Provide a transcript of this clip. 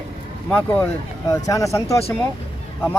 మాకు చాలా సంతోషము.